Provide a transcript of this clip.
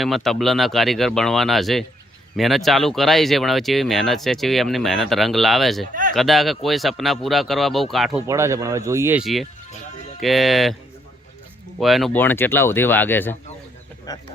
એમાં તબલાના કારીગર બનવાના છે. મહેનત ચાલુ કરાઈ છે, પણ હવે ચેવી મહેનત છે, ચેવી એમની મહેનત રંગ લાવે છે. કદાચ કોઈ સપના પૂરા કરવા બહુ કાઠું પડે છે, પણ હવે જોઈએ છીએ કે એનું બોણ કેટલા સુધી વાગે છે.